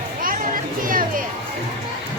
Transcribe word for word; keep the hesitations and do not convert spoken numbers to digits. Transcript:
વારો નથી આવે.